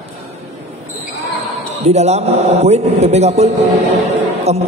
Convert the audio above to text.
Di dalam poin PB Kapul.